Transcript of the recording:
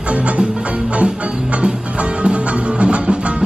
(no speech)